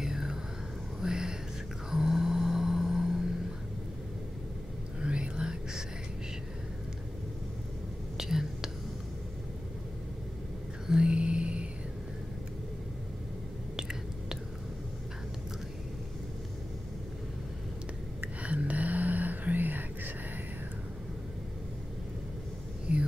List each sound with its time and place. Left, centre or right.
0.0 s a sound: centre
1.9 s vehicle: centre
5.0 s whispering: centre
8.2 s whispering: centre
10.9 s music: centre
13.7 s whispering: centre
18.4 s a sound: right
22.9 s whispering: right